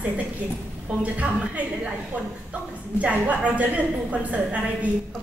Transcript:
เศรษฐกิจคงจะทำให้หลายๆคนต้องตัดสินใจว่าเราจะเลือกดูคอนเสิร์ตอะไรดี。